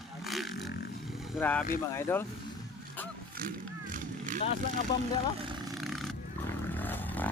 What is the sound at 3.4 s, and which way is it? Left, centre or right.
Vehicle, right.